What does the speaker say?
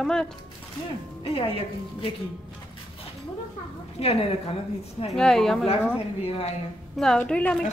Maat. Ja, en jij, Jackie. Jackie. Ja, nee, dat kan het niet. Nee, Nee, jammer hoor. Blijf het heen en weer rijden. Nou, doei Lammetje.